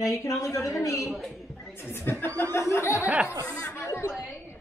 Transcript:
Now you can only go to the knee.